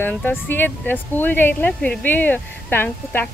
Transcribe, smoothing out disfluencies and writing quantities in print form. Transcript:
ତ ସିଏ ସ୍କୁଲ ଯାଇଥିଲା, ଫିର୍ ବି ତାକୁ।